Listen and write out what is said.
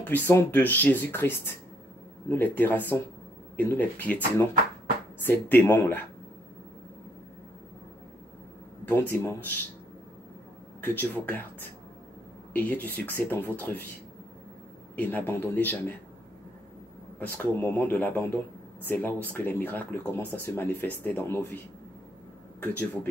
Puissant de Jésus-Christ, nous les terrassons et nous les piétinons, ces démons-là. Bon dimanche, que Dieu vous garde. Ayez du succès dans votre vie et n'abandonnez jamais. Parce qu'au moment de l'abandon, c'est là où les miracles commencent à se manifester dans nos vies. Que Dieu vous bénisse.